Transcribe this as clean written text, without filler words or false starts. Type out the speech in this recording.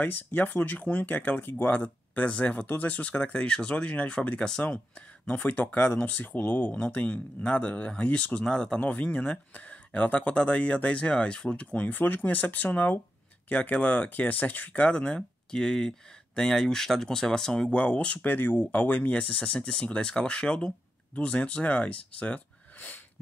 E a flor de cunho, que é aquela que guarda, preserva todas as suas características originais de fabricação, não foi tocada, não circulou, não tem nada, riscos, nada, tá novinha, né? Ela tá cotada aí a R$ 10, flor de cunho. E flor de cunho excepcional, que é aquela que é certificada, né? Que tem aí o estado de conservação igual ou superior ao MS65 da escala Sheldon, R$ 200, certo?